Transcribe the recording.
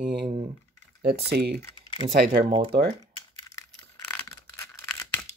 In, let's say, inside her motor.